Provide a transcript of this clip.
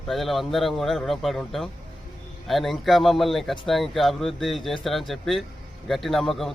ప్రజలు అందరం కూడా రుణపడి ఉంటాం. ఆయన ఇంకా మమ్మల్ని ఖచ్చితంగా ఇంకా అభివృద్ధి చేస్తారని చెప్పి గట్టి నమ్మకం.